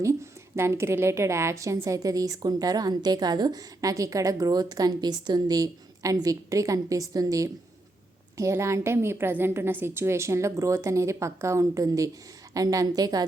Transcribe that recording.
దానికి related actions అయితే తీసుకుంటారు. అంతేకాదు, నాకు ఇక్కడ గ్రోత్ కనిపిస్తుంది అండ్ విక్టరీ కనిపిస్తుంది. ఎలా అంటే మీ ప్రజెంట్ ఉన్న సిచ్యువేషన్లో గ్రోత్ అనేది పక్కా ఉంటుంది. అండ్ అంతేకాదు.